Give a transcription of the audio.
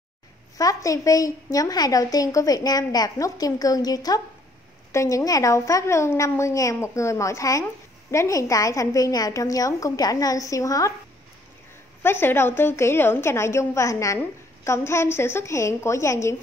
FAP TV, nhóm hài đầu tiên của Việt Nam đạt nút kim cương YouTube. Từ những ngày đầu phát lương 50.000 một người mỗi tháng, đến hiện tại thành viên nào trong nhóm cũng trở nên siêu hot. Với sự đầu tư kỹ lưỡng cho nội dung và hình ảnh, cộng thêm sự xuất hiện của dàn diễn.